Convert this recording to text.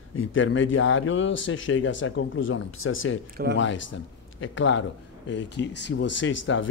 Intermediário, você chega a essa conclusão, não precisa ser um Einstein. É claro que se você está